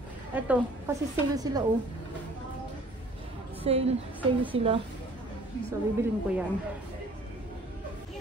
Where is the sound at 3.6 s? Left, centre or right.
Right.